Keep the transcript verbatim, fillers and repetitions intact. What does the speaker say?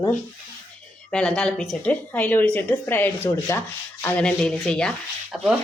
വെള്ളം തിളപ്പിച്ചിട്ട് അതിലൊഴിച്ചിട്ട് സ്പ്രേ അടിച്ച് കൊടുക്കുക. അങ്ങനെ എന്തെങ്കിലും ചെയ്യുക. അപ്പോൾ.